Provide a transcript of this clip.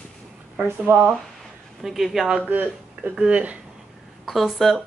First of all, I'm gonna give y'all a good close-up.